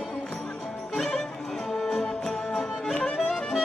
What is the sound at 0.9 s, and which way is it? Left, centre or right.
Music, centre.